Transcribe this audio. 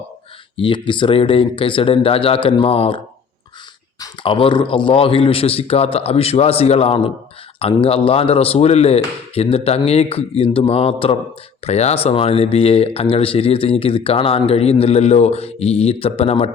ഈ കിസ്റയുടെയും കൈസറുടെയും രാജാക്കന്മാർ അവർ അള്ളാഹുവിൽ വിശ്വസിക്കാത്ത അവിശ്വാസികളാണ്. അങ്ങ് അള്ളാഹിന്റെ റസൂലല്ലേ, എന്നിട്ട് അങ്ങേക്ക് എന്തുമാത്രം പ്രയാസമാണ് നബിയെ, അങ്ങയുടെ ശരീരത്തിൽ എനിക്കിത് കാണാൻ കഴിയുന്നില്ലല്ലോ, ഈ ഈത്തപ്പന.